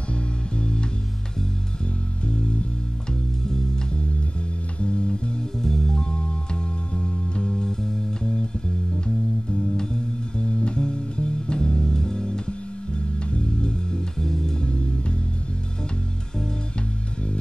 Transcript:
(no speech)